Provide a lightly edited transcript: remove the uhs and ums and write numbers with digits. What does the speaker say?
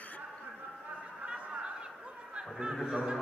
Победитель.